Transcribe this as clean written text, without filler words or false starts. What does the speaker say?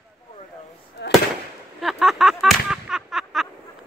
Four of those.